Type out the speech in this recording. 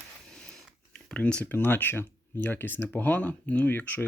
В принципі, наче якість непогана. Ну, якщо